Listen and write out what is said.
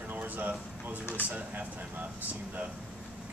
Turnovers, what was really said at halftime? Seemed to